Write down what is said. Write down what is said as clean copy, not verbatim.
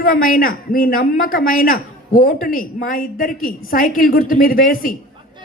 మీ నమ్మకమైన ఓటుని మా ఇద్దరికి సైకిల్ గుర్తు మీద వేసి.